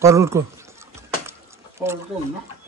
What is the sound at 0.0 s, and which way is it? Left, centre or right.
Speech, centre.